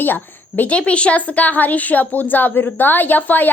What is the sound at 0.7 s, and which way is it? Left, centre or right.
A woman's voice, left.